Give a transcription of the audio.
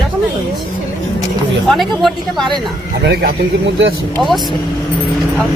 এরকমই হয়েছে। অনেকে ভোট দিতে পারে না। আপনারা কি আতঙ্কের মধ্যে আছেন? অবশ্যই।